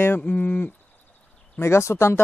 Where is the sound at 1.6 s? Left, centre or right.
Left.